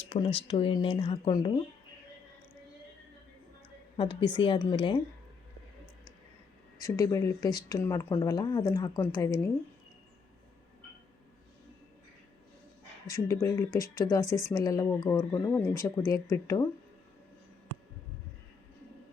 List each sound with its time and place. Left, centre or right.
0.1 s speech: left
3.9 s a woman's voice: centre
6.7 s speech: centre
13.1 s speech: centre